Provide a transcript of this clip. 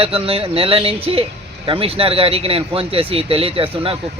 నెల నుంచి కమిషనర్ గారికి నేను ఫోన్ చేసి తెలియజేస్తున్నా.